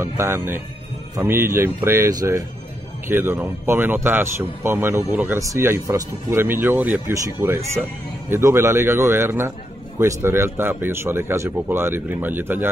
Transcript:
Anni, famiglie, imprese chiedono un po' meno tasse, un po' meno burocrazia, infrastrutture migliori e più sicurezza, e dove la Lega governa, questa in realtà, penso alle case popolari prima agli italiani.